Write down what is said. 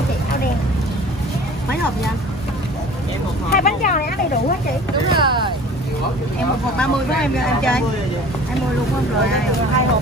Chị áo đen. Mấy hộp vậy anh? Hai bánh giò này ăn đầy đủ hả chị? Đúng rồi. Em một hộp 30 phải không em chơi? 20 luôn không? Rồi hai hộp.